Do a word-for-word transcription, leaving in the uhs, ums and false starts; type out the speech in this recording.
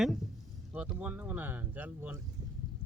অত বন নেবো না, জাল বন।